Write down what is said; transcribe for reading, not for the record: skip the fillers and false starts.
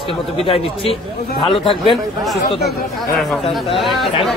মতো বিদায় নিচ্ছি। ভালো থাকবেন, সুস্থ থাকবেন। হ্যাঁ।